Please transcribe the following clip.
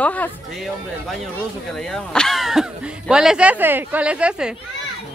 Hojas. Sí, hombre, el baño ruso que le llaman. ¿Cuál es ese? ¿Cuál es ese?